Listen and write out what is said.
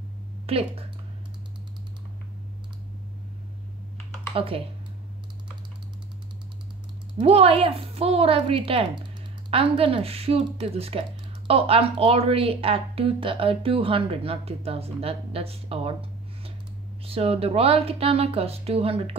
Click. Okay. Whoa, I have 4 every time. I'm gonna shoot to the sky. Oh, I'm already at 200, not 2,000. That's odd. So the Royal Katana costs 200.